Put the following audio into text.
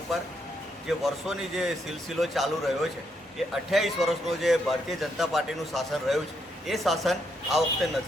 પર જે વર્ષોની જે સિલસિલો ચાલુ રહ્યો છે, એ 28 વર્ષનો જે ભારતીય જનતા પાર્ટીનું શાસન રહ્યું છે, એ શાસન આ વખતે નથી.